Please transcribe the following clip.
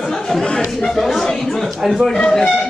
Unfortunately.